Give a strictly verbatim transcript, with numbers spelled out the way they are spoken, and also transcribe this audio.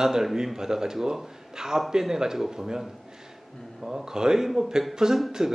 권한을 위임 받아가지고 다 빼내가지고 보면 음. 어, 거의 뭐 백 퍼센트.